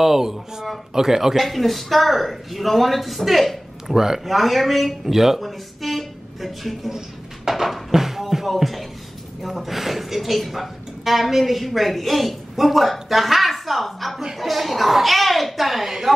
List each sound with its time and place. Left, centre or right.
0.0 s speech: centre
1.4 s speech: centre
4.4 s speech: centre